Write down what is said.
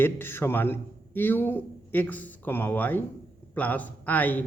সমান u x comma y plus I.